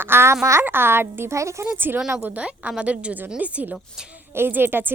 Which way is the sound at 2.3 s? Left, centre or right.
Centre.